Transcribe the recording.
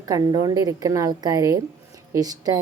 കണ്ടുകൊണ്ടിരിക്കുന്ന ആൾക്കാർ ഇഷ്ടമായി.